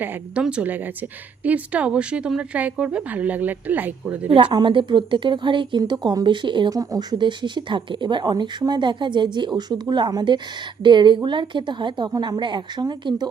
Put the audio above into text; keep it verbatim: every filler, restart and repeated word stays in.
একদম চলে গেছে। টিপসটা অবশ্যই তোমরা ট্রাই করবে, ভালো লাগলে একটা লাইক করে দেবে। আমাদের প্রত্যেকের ঘরেই কিন্তু কম বেশি এরকম ওষুধের শিশি থাকে। এবার অনেক সময় দেখা যায় যে ওষুধগুলো আমাদের রেগুলার খেতে হয়, তখন আমরা একসঙ্গে কিন্তু।